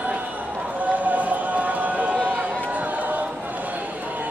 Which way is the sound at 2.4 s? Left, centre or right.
Right.